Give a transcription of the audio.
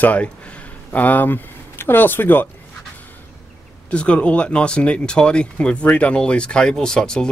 Say. What else we got? Just got all that nice and neat and tidy. We've redone all these cables, so it's a